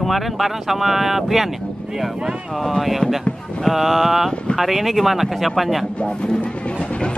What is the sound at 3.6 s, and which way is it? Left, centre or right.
Speech, centre.